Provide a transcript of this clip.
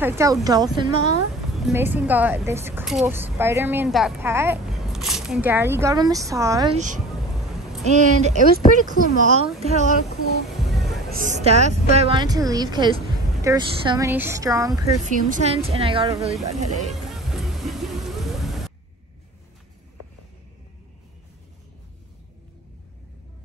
Checked out Dolphin Mall. Mason got this cool Spider-Man backpack, and Daddy got a massage. And it was pretty cool mall. They had a lot of cool stuff, but I wanted to leave because there were so many strong perfume scents and I got a really bad headache.